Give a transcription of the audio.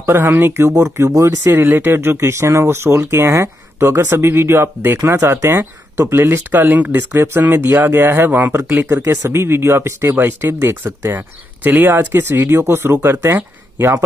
पर हमने क्यूब और क्यूबॉइड से रिलेटेड जो क्वेश्चन है वो सोल्व किए हैं। तो अगर सभी वीडियो आप देखना चाहते हैं तो प्लेलिस्ट का लिंक डिस्क्रिप्शन में दिया गया है, वहां पर क्लिक करके सभी वीडियो आप step by step देख सकते हैं। चलिए आज के इस वीडियो को शुरू करते हैं। यहाँ पर।